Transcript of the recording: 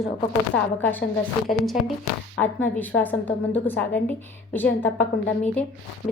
ఒక కొత్త అవకాశంగా స్వీకరించండి. ఆత్మవిశ్వాసంతో ముందుకు సాగండి. విజయం తప్పకుండా మీదే.